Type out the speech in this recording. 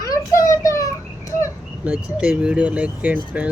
నచ్చితే video like చేయండి friends.